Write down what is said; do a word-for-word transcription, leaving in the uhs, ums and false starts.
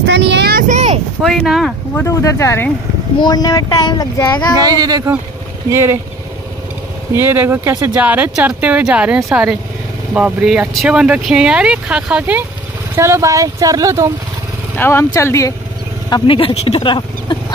नहीं है यहाँ से। कोई ना, वो तो उधर जा रहे हैं, मोड़ने में टाइम लग जाएगा। गाइस ये देखो, ये रे, ये देखो कैसे जा रहे हैं, चरते हुए जा रहे हैं सारे। बाप रे अच्छे बन रखे हैं यार ये खा खा के। चलो बाय, चर लो तुम, अब हम चल दिए अपने घर की तरफ।